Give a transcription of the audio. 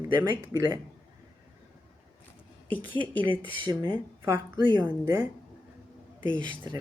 Demek bile iki iletişimi farklı yönde değiştirebilir.